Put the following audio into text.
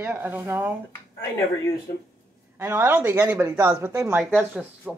I don't know. I never used them. I know, I don't think anybody does, but they might. That's just a